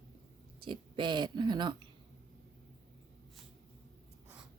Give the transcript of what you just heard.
78 นะคะเนาะ